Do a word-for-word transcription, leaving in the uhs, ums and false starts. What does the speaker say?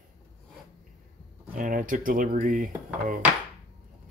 And I took the liberty of